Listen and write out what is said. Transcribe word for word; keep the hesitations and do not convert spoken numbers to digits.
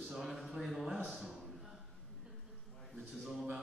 So I'm gonna play the last song, which is all about.